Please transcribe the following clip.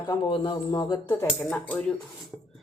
പോകുന്ന മുഖത്ത് തേക്കുന്ന ഒരു